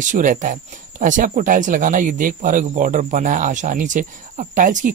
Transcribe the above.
Issue रहता है। तो ऐसे आपको टाइल्स लगाना है। ये देख पा रहे हो बॉर्डर बना है आसानी से। अब टाइल्स की।